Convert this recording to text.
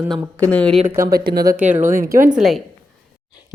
നമുക്ക് നേടിയെടുക്കാൻ പറ്റുന്നതൊക്കെ ഉള്ളൂ എന്ന് എനിക്ക് മനസ്സിലായി.